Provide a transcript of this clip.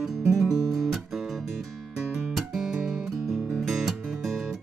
(no speech)